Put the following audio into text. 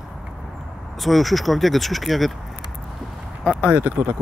Свою шишку, а где, говорит, шишки? Я, говорит, а это кто такой?